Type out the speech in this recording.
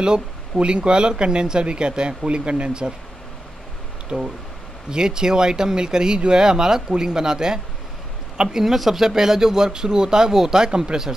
लोग cooling coil और condenser भी कहते हैं, कूलिंग कंडेंसर। तो ये छः आइटम मिलकर ही जो है हमारा कूलिंग बनाते हैं। अब इनमें सबसे पहला जो वर्क शुरू होता है वो होता है कंप्रेसर।